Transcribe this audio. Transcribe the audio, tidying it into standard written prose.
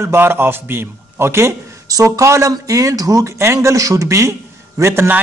Bar of beam. Okay, so column end hook angle should be with